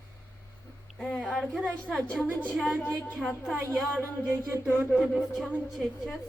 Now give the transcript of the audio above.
Arkadaşlar, challenge gelecek. Hatta yarın gece 4'te biz challenge çekeceğiz.